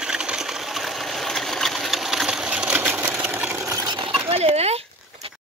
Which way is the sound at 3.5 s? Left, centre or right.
Right.